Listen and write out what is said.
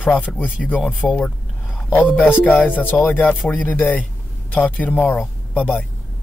Profit with you going forward. All the best, guys. That's all I got for you today. Talk to you tomorrow. Bye-bye.